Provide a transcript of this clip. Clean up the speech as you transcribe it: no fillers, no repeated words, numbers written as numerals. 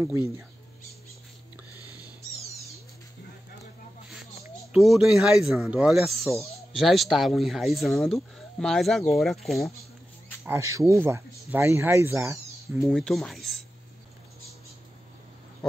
Sanguínea. Tudo enraizando, olha só. Já estavam enraizando, mas agora com a chuva vai enraizar muito mais.